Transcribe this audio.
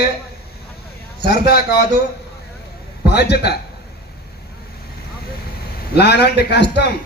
సరదా కాదు, బాధ్యత. లాంటి కష్టం.